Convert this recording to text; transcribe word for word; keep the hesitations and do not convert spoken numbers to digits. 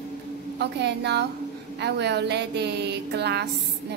Okay, now I will let the glass.